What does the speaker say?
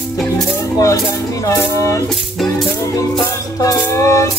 จะกี่โมงก็ยังไม่นอนมีเธอเป็นความสะท้อน